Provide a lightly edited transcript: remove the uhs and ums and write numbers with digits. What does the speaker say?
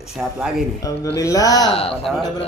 Sehat lagi nih. Alhamdulillah. Udah.